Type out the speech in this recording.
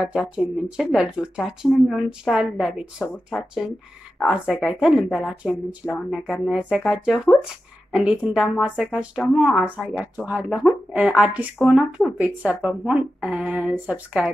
ልናዘጋጃቸው የምንችል ለልጆቻችንም ሊሆን ይችላል፣ ለቤተሰቦቻችን አዘጋጅተን ልንበላቸው የምንችለውን ነገር ነው ያዘጋጀሁት። እንዴት እንደማዘጋጅ ደግሞ አሳያችኋለሁን። አዲስ ከሆናችሁ ቤተሰብ በመሆን subscribe።